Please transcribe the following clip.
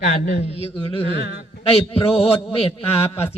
การหนึ่ง อือลือ ได้โปรดเมตตาประสิ